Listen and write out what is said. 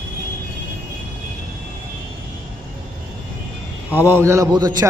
हवा उजाला बहुत अच्छा।